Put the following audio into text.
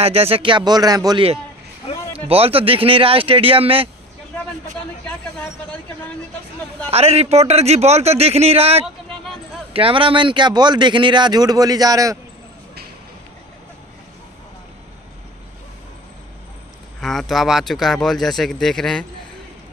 जैसे कि आप बोल रहे हैं, बोलिए। बॉल तो दिख नहीं रहा है स्टेडियम में। अरे रिपोर्टर जी, बॉल तो दिख नहीं रहा, कैमरामैन क्या बॉल दिख नहीं रहा, झूठ बोली जा रहे हो। हाँ तो अब आ चुका है बॉल, जैसे कि देख रहे हैं।